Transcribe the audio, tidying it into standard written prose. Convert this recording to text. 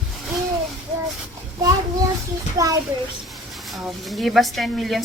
Give us 10 million subscribers. Give us 10 million.